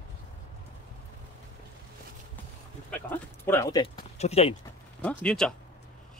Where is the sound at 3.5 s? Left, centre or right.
Centre.